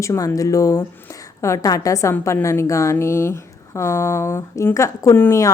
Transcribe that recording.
అందులో టాటా సంపన్ అని కానీ ఇంకా కొన్ని.